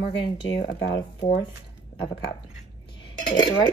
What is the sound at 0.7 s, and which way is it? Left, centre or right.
Speech, left.